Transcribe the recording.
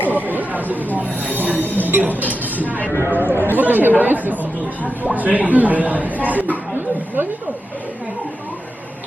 이것도 근데 먹을 수 있어. 맛있어.